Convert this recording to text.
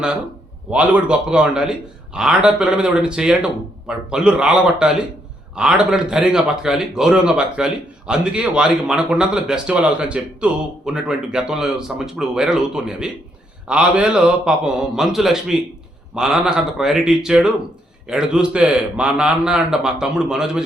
ఉన్నారు, వాళ్ళు కూడా గొప్పగా ఉండాలి. ఆడపిల్లల మీద ఎవడైనా చేయాలంటే వాడి పళ్ళు రాలగొట్టాలి. ఆడపిల్లలు ధైర్యంగా బతకాలి, గౌరవంగా బతకాలి. అందుకే వారికి మనకున్నంతలో బెస్ట్ వాళ్ళని చెప్తూ ఉన్నటువంటి గతంలో సంబంధించి ఇప్పుడు వైరల్ అవుతున్నాయి అవి. ఆ వేలో పాపం మంచు లక్ష్మి మా నాన్న నాకు అంత ప్రయారిటీ ఇచ్చాడు, ఎడ చూస్తే మా నాన్న అండ్ మా తమ్ముడు మనోజ్.